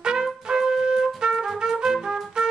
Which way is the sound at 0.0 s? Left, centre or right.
Centre.